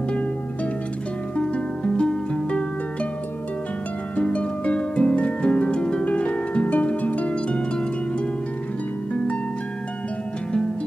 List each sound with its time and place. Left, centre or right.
1.3 s music: centre
4.2 s harp: left